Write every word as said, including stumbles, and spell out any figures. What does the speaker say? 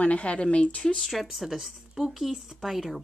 Went ahead and made two strips of the spooky spider.